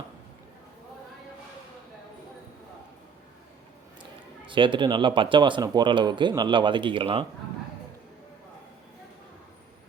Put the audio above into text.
சேர்த்துட்டு நல்லா பச்சை வாசனை போகிற அளவுக்கு நல்லா வதக்கிக்கலாம்.